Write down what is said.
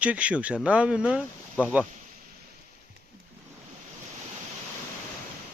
Çekişiyorsun sen? Ne yapıyorsun lan? Bak bak.